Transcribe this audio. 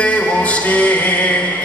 They will sting.